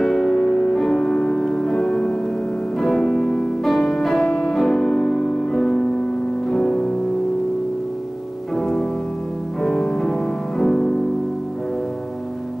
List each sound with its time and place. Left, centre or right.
0.0 s music: centre
4.3 s music: centre
8.5 s music: centre
9.6 s music: centre